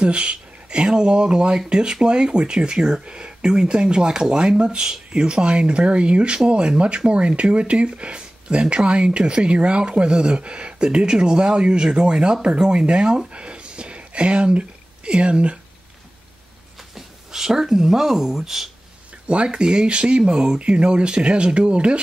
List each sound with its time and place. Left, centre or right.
0.0 s speech: right
13.3 s a sound: right
16.9 s speech: centre
19.2 s speech: right